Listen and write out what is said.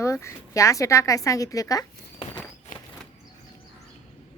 हे असे टाकाय सांगितले का?